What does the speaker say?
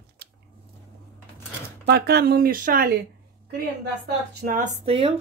Пока мы мешали, крем достаточно остыл.